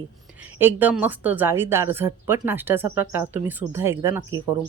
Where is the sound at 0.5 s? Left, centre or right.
Centre.